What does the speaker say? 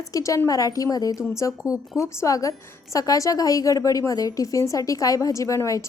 Kitchen मराठीमध्ये तुमचं खूप खूप स्वागत. सकाळच्या घाई गडबडीमध्ये टिफिनसाठी काय भाजी बनवायची?